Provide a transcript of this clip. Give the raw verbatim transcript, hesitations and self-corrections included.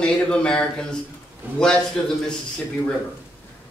Native Americans west of the Mississippi River.